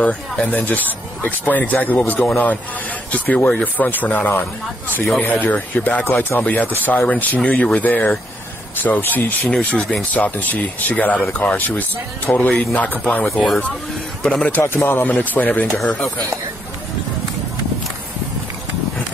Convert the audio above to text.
And then just explain exactly what was going on. Just be aware your fronts were not on. So you only had your back lights on, but you had the siren. She knew you were there. So she knew she was being stopped, and she got out of the car. She was totally not complying with orders. But I'm going to talk to Mom. I'm going to explain everything to her. Okay.